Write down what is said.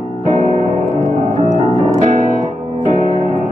(no speech)